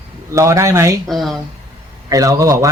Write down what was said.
รอได้ไหม เออ ไอเราก็บอกว่า